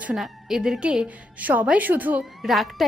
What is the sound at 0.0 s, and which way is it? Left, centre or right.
A woman's voice, centre.